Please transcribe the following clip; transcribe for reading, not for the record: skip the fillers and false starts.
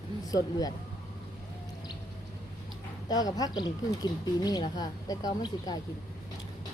สดเลือด แต่ว่ากับพักกันเพิ่งกินปีนี้แหละค่ะ แต่เก่ามันสิกล้ากิน